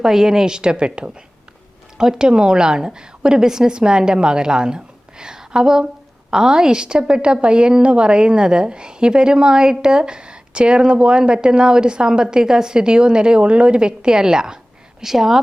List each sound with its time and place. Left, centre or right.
0.0 s a woman's voice: centre